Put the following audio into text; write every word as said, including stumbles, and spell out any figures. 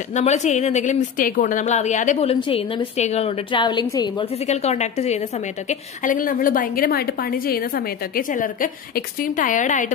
നമ്മൾ ചെയ്യുന്ന എന്തെങ്കിലും മിസ്റ്റേക്ക് കൊണ്ട്, നമ്മൾ അറിയാതെ പോലും ചെയ്യുന്ന മിസ്റ്റേക്കുകളുണ്ട്. ട്രാവലിംഗ് ചെയ്യുമ്പോൾ, ഫിസിക്കൽ കോൺടാക്ട് ചെയ്യുന്ന സമയത്തൊക്കെ, അല്ലെങ്കിൽ നമ്മൾ ഭയങ്കരമായിട്ട് പണി ചെയ്യുന്ന സമയത്തൊക്കെ ചിലർക്ക് എക്സ്ട്രീം ടയേർഡായിട്ട്.